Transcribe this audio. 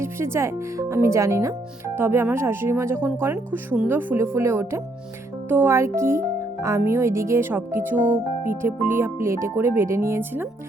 যায় আমি জানি না, তবে আমার শাশুড়ি মা যখন করেন খুব সুন্দর ফুলে ফুলে ওঠে। তো আর কি, আমিও এদিকে সব কিছু পিঠে পুলি প্লেটে করে বেড়ে নিয়েছিলাম।